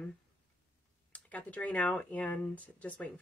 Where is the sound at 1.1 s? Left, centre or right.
Left.